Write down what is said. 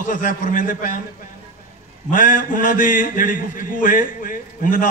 صاحب فرمیندے پئے ہن۔ میں انہاں دی جیڑھی گفتگو ہے، اوندے نال۔